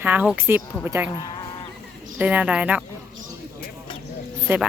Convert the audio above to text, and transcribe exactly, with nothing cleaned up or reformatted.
หาหกสิบผู้ประจักนี่ เลยแนวใดเนาะ ใส่บา